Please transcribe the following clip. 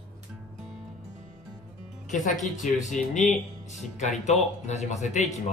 毛先中心にしっかりとなじませていきま